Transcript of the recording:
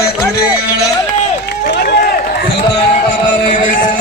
തുടരുകയാണ്. സുൽത്താൻ.